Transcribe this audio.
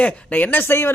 நான் என்ன செய்வேன்?